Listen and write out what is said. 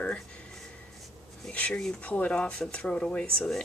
Make sure you pull it off and throw it away so that